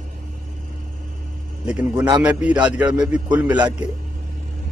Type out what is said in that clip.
लेकिन गुना में भी, राजगढ़ में भी कुल मिला के।